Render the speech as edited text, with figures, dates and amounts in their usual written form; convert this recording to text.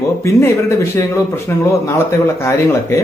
പിന്നെ ഇവരുടെ വിഷയങ്ങളോ പ്രശ്നങ്ങളോ നാളത്തേക്കുള്ള കാര്യങ്ങളൊക്കെ.